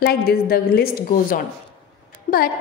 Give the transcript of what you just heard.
Like this, the list goes on. But